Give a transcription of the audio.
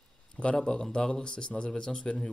Qarabağın dağlıq hissəsində Azərbaycan suveren hüququ.